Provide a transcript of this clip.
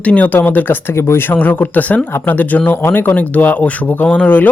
প্রতিনিয়ত আমাদের কাছ থেকে বই সংগ্রহ করতেছেন। আপনাদের জন্য অনেক অনেক দোয়া ও শুভকামনা রইল।